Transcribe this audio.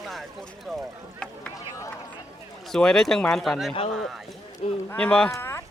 สวยได้จังหมานปันนี่ เอา เห็นบ่